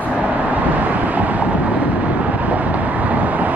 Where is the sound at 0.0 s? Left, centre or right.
Right.